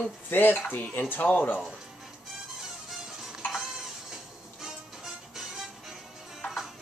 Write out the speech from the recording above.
50 in total.